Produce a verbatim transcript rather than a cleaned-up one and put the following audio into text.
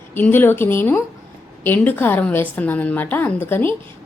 ఇందులోకి నేను ఎండు కారం వేస్తున్నాను అనమాట. అందుకని.